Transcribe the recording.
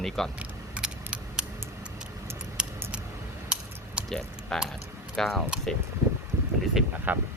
นี้ก่อน 7 8 9 10อันที่10นะครับ